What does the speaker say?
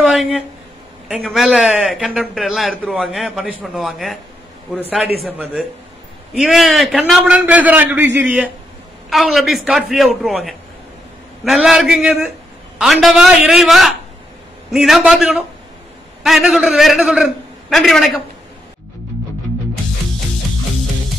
வாங்க, எங்க மேல கண்டெம்ட் எல்லாம் எடுத்துருவாங்க, பனிஷ் பண்ணுவாங்க. ஒரு சாடிசம் அது. இவன் கண்ணாபுடன் பேசுறான் ஜுடிஷியரிய, அவங்கள அப்படியே ஸ்காட் ஃப்ரீயா விட்டுருவாங்க. நல்லா இருக்குங்க இது. ஆண்டவா இறைவா நீ தான் பாத்துக்கணும். நான் என்ன சொல்றது, வேற என்ன சொல்றது? நன்றி, வணக்கம்.